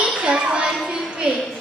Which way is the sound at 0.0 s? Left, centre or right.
Centre.